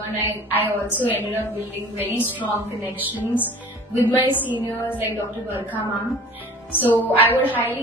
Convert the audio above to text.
And I also ended up building very strong connections with my seniors like Dr. Barkha ma'am. So I would highly